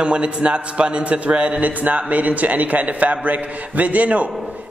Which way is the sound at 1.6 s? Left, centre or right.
Right.